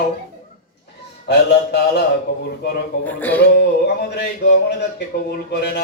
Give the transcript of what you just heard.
আল্লাহ তাআলা কবুল করো, কবুল করো, আমাদের এই দোয়া মোনাজাতকে কবুল করে নাও।